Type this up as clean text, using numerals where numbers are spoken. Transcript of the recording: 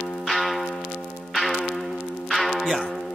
Yeah.